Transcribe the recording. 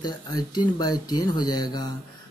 तो 18/10 हो जाएगा।